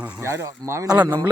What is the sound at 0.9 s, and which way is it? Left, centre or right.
Speech, right.